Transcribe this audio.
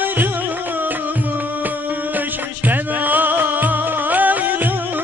Ayrılmış, ben.